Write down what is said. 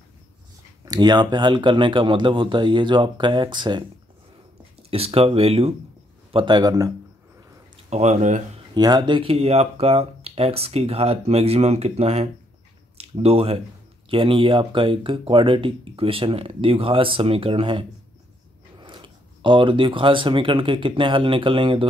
यहाँ पे हल करने का मतलब होता है ये जो आपका x है इसका वैल्यू पता करना। और यहाँ देखिए ये आपका x की घात मैक्सिमम कितना है, 2 है, यानी ये आपका एक क्वाड्रेटिक इक्वेशन है, द्विघात समीकरण है। और द्विघात समीकरण के कितने हल निकलेंगे?